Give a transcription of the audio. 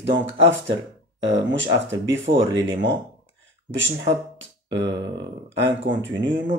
Donc after، مش after، before l'élément، باش نحط un contenu.